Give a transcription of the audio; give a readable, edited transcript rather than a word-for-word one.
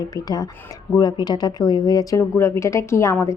পিঠা, গুঁড়া পিঠাটা তৈরি হয়ে যাচ্ছিলো। গুঁড়া পিঠাটা কি আমাদের।